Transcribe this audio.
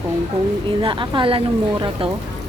Kung inaakala nyong mura to,